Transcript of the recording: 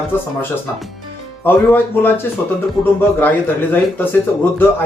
यांचा समावेश असणार. अविवाहित मुलांचे स्वतंत्र कुटुंब ग्राह्य धरले जाईल. तसेच वृद्ध.